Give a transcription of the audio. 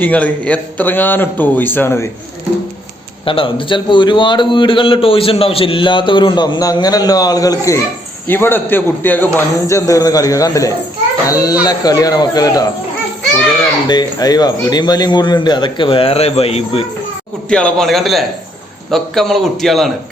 നിങ്ങൾ എത്രങ്ങാനും ടോയ്സാണിത് കണ്ടോ. ഇത് ചിലപ്പോൾ ഒരുപാട് വീടുകളിൽ ടോയ്സ് ഉണ്ടാവും, പക്ഷെ ഇല്ലാത്തവരും ഉണ്ടാവും. ഇന്ന് അങ്ങനല്ലോ ആളുകൾക്ക് ഇവിടെ എത്തിയ കുട്ടികൾക്ക് പഞ്ചം തീർന്ന് കളിക്കുക. കണ്ടില്ലേ, നല്ല കളിയാണ് മക്കൾ കേട്ടോ. കുതിരണ്ട്, അയ്യോ പിടിയും വലിയും കൂടുന്നുണ്ട്. അതൊക്കെ വേറെ വൈബ്. കുട്ടികളപ്പാണ് കണ്ടില്ലേ, ഇതൊക്കെ നമ്മളെ കുട്ടികളാണ്.